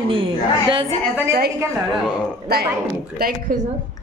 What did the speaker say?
এজনী এজনীকে ল। তাইক খোজক।